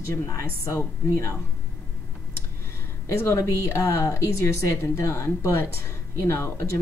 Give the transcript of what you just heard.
Gemini, so, you know, it's going to be easier said than done. But, you know, a